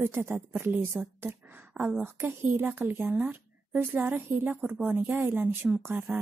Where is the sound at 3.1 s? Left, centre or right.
Right.